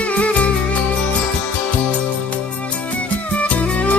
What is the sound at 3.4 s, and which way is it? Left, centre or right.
Music, left.